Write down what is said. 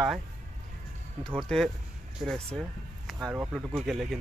ধরতে পেরেছে, আর অল্পটুকু গেলে কিন্তু।